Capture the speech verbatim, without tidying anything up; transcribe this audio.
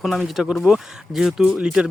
এখন আমি যেটা করব, যেহেতু লিটার।